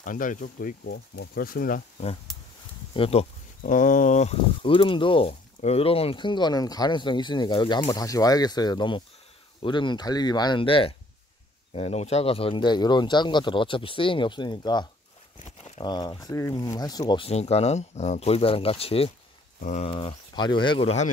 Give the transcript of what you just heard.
안달리 쪽도 있고 뭐 그렇습니다. 예. 이것도 으름도 이런 큰 거는 가능성이 있으니까 여기 한번 다시 와야겠어요. 너무 으름 달립이 많은데, 예, 너무 작아서. 근데 이런 작은 것들은 어차피 쓰임이 없으니까 쓰임 할 수가 없으니까는 돌배랑 같이 발효액으로 하면.